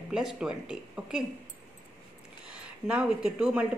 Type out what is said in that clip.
Plus 20. Okay. Now with the 2 multiplied.